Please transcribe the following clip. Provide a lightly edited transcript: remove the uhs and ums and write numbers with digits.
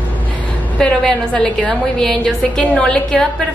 Pero vean, o sea, le queda muy bien. Yo sé que no le queda perfecto.